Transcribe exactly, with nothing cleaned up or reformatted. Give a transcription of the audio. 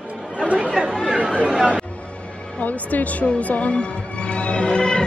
All the stage shows on.